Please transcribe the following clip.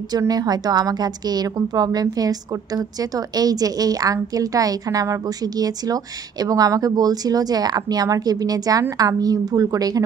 জন্যে হয়তো আমাকে আজকে এরকম প্রবলেম ফেস করতে হচ্ছে। তো এই যে এই আঙ্কেলটা এখানে আমার বসে গিয়েছিল এবং আমাকে বলছিল যে আপনি আমার কেবিনে যান, আমি ভুল করে এখানে।